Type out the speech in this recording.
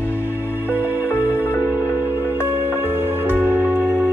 (no speech)